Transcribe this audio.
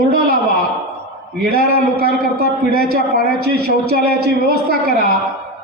Board लावा, येणाऱ्या लोकांकरता पिण्याच्या पाण्याची, शौचालयाची व्यवस्था करा.